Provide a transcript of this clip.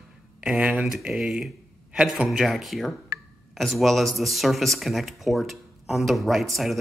and a headphone jack here, as well as the Surface Connect port on the right side of the